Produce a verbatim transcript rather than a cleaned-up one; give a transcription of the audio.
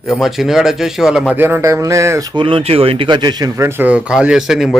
ఇక మా చిన్నగాడు వచ్చేసి వాళ్ళ మధ్యాహ్నం టైంలోనే స్కూల్ నుంచి ఇగో ఇంటికి వచ్చేసిండు ఫ్రెండ్స్. కాల్ చేస్తే నేను.